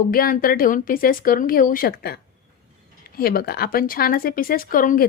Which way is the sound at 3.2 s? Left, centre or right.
Left.